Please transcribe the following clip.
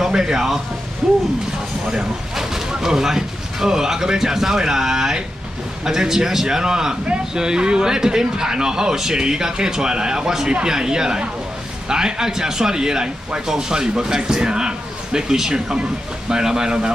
拢买了，好凉哦。哦，来，哦，啊，阁欲食啥货来？啊，这钱是按怎？鳕鱼。咧拼盘哦，好，鳕鱼共客出来来，啊，我随饼鱼仔来。来，爱食鳕鱼的来，我讲鳕鱼无介济啊，欲几箱？买啦买啦买啦。